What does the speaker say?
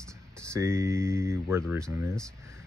To see where the Riesling is.